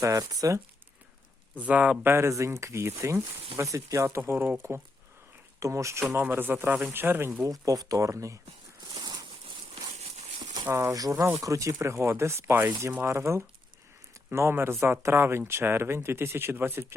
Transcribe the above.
Серце за березень-квітень 25-го року, тому що номер за травень-червень був повторний. Журнал "Круті пригоди" Спайді Марвел. Номер за травень-червень 2025.